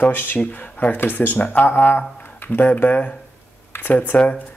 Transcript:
Wartości charakterystyczne AA, BB, CC.